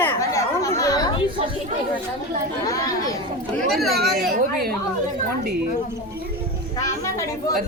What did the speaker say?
అందరూ రావాలి.